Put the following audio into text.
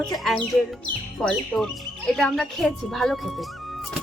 হচ্ছে অ্যাঞ্জেল ফল, তো এটা আমরা খেয়েছি, ভালো খেতে।